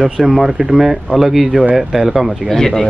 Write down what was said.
जब से मार्केट में अलग ही जो है तहलका मच गया है।